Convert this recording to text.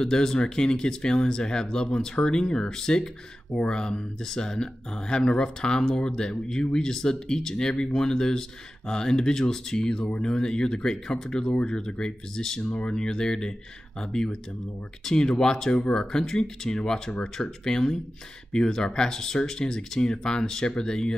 Those in our Canaan Kids families that have loved ones hurting or sick or just having a rough time, Lord, that we just lift each and every one of those individuals to you, Lord, knowing that you're the great comforter, Lord, you're the great physician, Lord, and you're there to be with them, Lord. Continue to watch over our country, continue to watch over our church family, be with our pastor search teams, and continue to find the shepherd that you